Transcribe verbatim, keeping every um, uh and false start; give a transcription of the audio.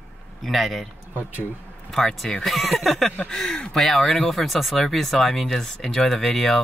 United. Part two. Part two. But yeah, we're gonna go for some Slurpees, so I mean, just enjoy the video.